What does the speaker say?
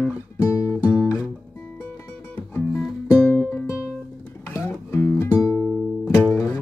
(no speech)